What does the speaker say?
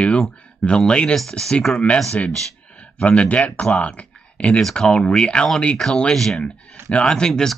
The latest secret message from the Dethklok. It is called Reality Collision. Now, I think this